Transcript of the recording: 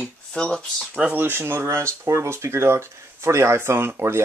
Philips Revolution Motorized Portable Speaker Dock for the iPhone or the